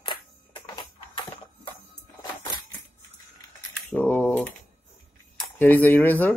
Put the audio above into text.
So here is the eraser.